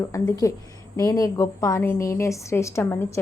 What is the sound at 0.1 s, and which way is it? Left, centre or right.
Speech, centre.